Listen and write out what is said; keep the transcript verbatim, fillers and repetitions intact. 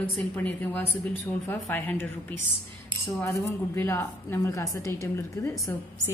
செல் பண்ணியிருக்கேன் Vasu bill sold for five hundred rupees. So அதுவும் குட்வில்லா நம்மளுக்கு அசட் ஐட்டமில் இருக்குது. ஸோ.